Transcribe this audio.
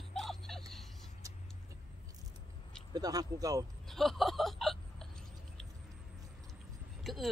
เป็นตาฮักกูเก่า ก็